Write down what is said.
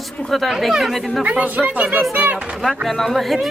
Hiç bu kadar beklemediğimden fazla fazlasını yaptılar. Yani Allah hep.